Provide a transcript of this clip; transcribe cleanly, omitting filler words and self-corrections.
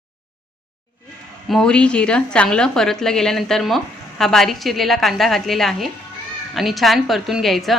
मोहरी जिरं चांगलं परतलं गेल्यानंतर मग हा बारीक चिरलेला कांदा घातलेला आहे आणि छान परतून घ्यायचं.